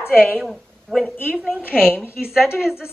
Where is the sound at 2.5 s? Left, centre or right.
Centre.